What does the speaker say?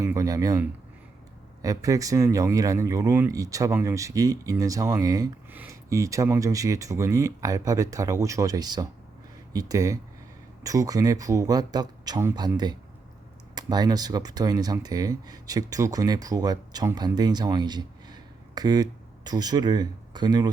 거냐면 fx는 0이라는 요런 2차 방정식이 있는 상황에 이 2차 방정식의 두 근이 알파 베타라고 주어져 있어. 이때 두 근의 부호가 딱 정반대, 마이너스가 붙어있는 상태, 즉 두 근의 부호가 정반대인 상황이지. 그 두 수를 근으로.